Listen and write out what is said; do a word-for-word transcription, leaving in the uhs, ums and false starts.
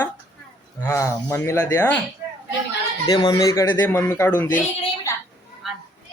हा, मम्मीला दे. हा, दे मम्मीकडे दे, मम्मी काढून दे. इकडे ये बेटा. आण.